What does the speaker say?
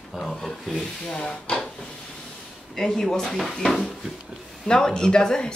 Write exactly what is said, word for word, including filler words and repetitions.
Oh, okay. Yeah. Then he was fifteen. Now it doesn't.